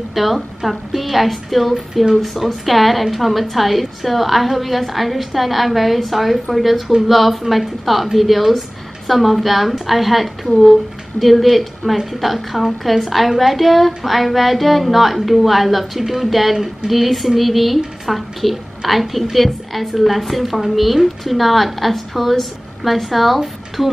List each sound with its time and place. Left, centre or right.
0.1 s a woman's voice: centre
16.5 s a woman's voice: centre
16.9 s a woman's voice: centre